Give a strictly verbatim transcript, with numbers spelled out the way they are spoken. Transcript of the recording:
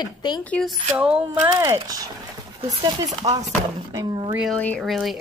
Thank you so much. This stuff is awesome. I'm really, really